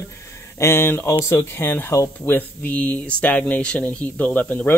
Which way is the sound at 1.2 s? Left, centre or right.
Left.